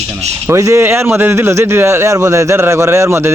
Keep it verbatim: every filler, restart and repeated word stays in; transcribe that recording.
ওই যে এর মধ্যে দিল, যে এর মধ্যে যেটা করে এর মধ্যে।